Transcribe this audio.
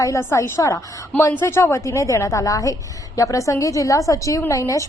जाईल असा इशारा मनसेच्या वतीने देण्यात आला आहे. या प्रसंगी जिल्हा सचिव नैनेश.